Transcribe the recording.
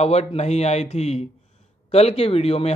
नहीं आई थी। कल के वीडियो में।